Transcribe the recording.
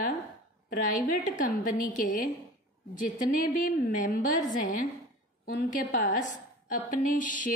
Private company के जितने भी मेंबर्स हैं उनके पास अपने।